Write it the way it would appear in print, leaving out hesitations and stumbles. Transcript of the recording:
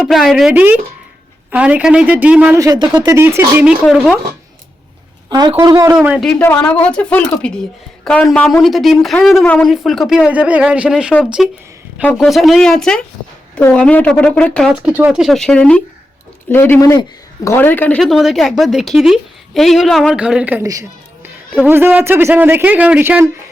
প্রায় রেডি। আর এখানে এই যে ডিম আলু সেদ্ধ করতে দিয়েছি, ডিমই করব। আর করবো আরও মানে ডিমটা বানাবো হচ্ছে ফুলকপি দিয়ে, কারণ মামুনি তো ডিম খায় না, তো মামুনির ফুলকপি হয়ে যাবে। এখানে রিশানের সবজি সব গোছানোই আছে। তো আমি টপাটপ করে কাজ কিছু আছে সব সেরে নিই। রেডি, মানে ঘরের কন্ডিশন তোমাদেরকে একবার দেখিয়ে দিই। এই হলো আমার ঘরের কন্ডিশন। তো বুঝতে পারছো বিছানা দেখে, কারণ রিশান।